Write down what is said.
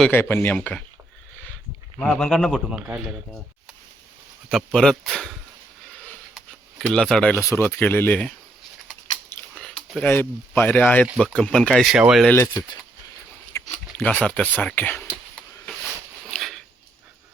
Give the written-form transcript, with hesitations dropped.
काय पण नेमका. मग आपण काढ ना फोटो मग काढले का? आता परत किल्ला चढायला सुरुवात केलेली आहे. तर काय पायऱ्या आहेत भक्कम, पण काय शेवाळलेल्याच आहेत, घसारत्यात सारख्या.